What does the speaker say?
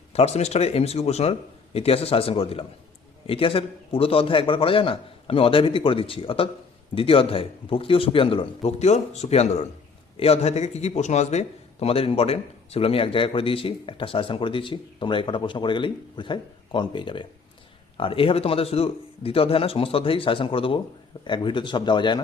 Third সেমিস্টারে MCQ প্রশ্নের ইতিহাসে সাজেশন করে দিলাম। ইতিহাসের পুরো তো অধ্যায় একবার করা যায় না, আমি অধ্যায় ভিত্তিক করে দিচ্ছি। অর্থাৎ দ্বিতীয় অধ্যায় ভক্তি ও সুফি আন্দোলন, ভক্তি ও সুফি আন্দোলন, এই অধ্যায় থেকে কী কী প্রশ্ন আসবে তোমাদের ইম্পর্টেন্ট, সেগুলো আমি এক জায়গায় করে দিয়েছি, একটা সাজেশন করে দিয়েছি। তোমরা এই কটা প্রশ্ন করে গেলেই পরীক্ষায় কমন পেয়ে যাবে। আর এইভাবে তোমাদের শুধু দ্বিতীয় অধ্যায় না, সমস্ত অধ্যায়ই সাজেশন করে দেবো, এক ভিডিওতে সব দেওয়া যায় না।